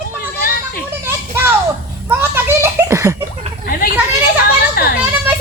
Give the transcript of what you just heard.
Mga tagilid. Ay, may Kanina sa balong kung kaya naman.